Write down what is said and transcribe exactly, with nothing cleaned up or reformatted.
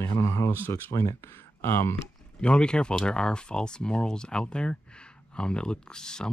I don't know how else to explain it. Um, you wanna be careful. There are false morels out there, um, that look somewhat